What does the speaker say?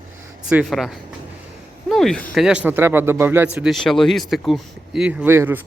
Цифра. Ну і, звісно, треба додати сюди ще логістику і вигрузку.